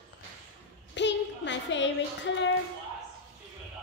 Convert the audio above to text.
Pink, my favorite color.